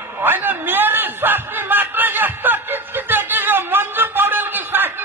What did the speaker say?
होइन, मेरै स्वास्नी मात्र यस्तो किचकिचे कि यो मन्जु पौडेलकी स्वास्नी।